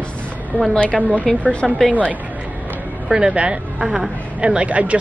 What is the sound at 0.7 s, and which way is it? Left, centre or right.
Speech, left.